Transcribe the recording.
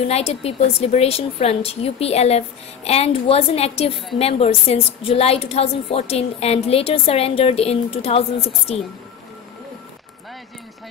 United People's Liberation Front (UPLF) and was an active member since July 2014 and later surrendered in 2016.